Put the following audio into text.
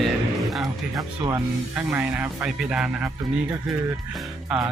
โอเคครับส่วนข้างในนะครับ ไฟเพดานนะครับ ตรงนี้ก็คือ